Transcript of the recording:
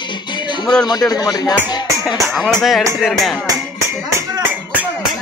குமரவேல் மட்டும் எடுக்க மாட்டீங்க? அவங்கள தான் எடுத்துட்டு இருக்கேன்.